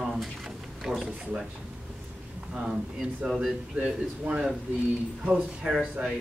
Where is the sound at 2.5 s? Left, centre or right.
Centre.